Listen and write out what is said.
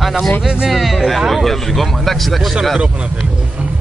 Αναμόδευε. Δικό μου. Εντάξει, εντάξει. Πόσα μικρόφωνα θέλεις;